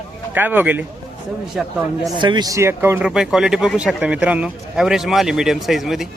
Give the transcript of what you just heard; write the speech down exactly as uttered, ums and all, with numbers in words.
काय भाव गेले? सव्वीसशे अक्कावन्न गेला. सव्वीसशे एक्कावन्न रुपये. क्वालिटी बघू शकता मित्रांनो, ॲव्हरेज माल आहे मीडियम साईजमध्ये.